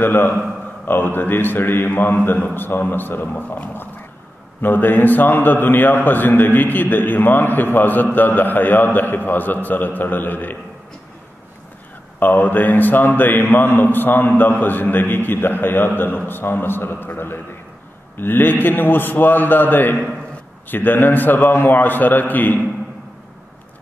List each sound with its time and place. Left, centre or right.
0.0 s a man's voice: left
12.2 s a man's voice: left